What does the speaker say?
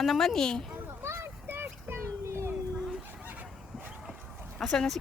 Naman eh. Asan na si